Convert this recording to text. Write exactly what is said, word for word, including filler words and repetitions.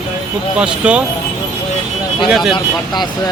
খুব কষ্ট, ঠিক আছে।